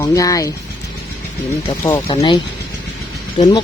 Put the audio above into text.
ของยาย นี่ก็พ้อกันในเดือนม